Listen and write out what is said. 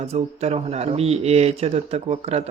माझं उत्तर होणार बी. AIच्या दत्तक वक्रात.